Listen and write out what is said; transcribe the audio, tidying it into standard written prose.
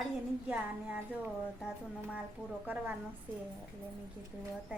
વાડીએ નીકળ્યા અને આ જો ધાતુનો માલ પૂરો કરવાનો છે, એટલે મેં કીધું અત્યારે.